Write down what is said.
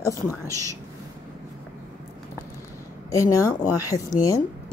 12. هنا 1 2.